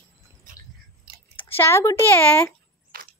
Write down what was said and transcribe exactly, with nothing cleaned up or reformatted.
Shah കുട്ടിയേ.